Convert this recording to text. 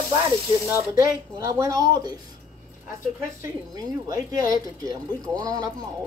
By the gym the other day when I went all this. I said, Christine, me and you right there at the gym. We going on up my.